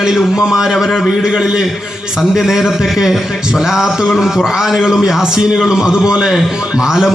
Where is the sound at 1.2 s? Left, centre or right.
Centre.